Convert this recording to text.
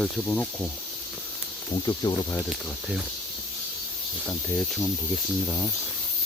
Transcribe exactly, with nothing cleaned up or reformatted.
접어놓고 본격적으로 봐야 될 것 같아요. 일단 대충 한번 보겠습니다.